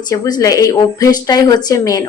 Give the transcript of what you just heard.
বুঝলে, এই অভ্যেসটাই হচ্ছে মেন।